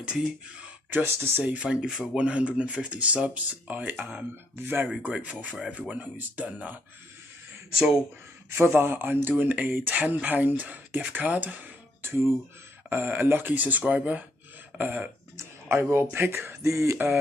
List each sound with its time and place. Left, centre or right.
0.8 s speech: right
1.4 s speech: centre
5.2 s speech: centre
7.7 s speech: centre
8.5 s speech: right
15.8 s speech: right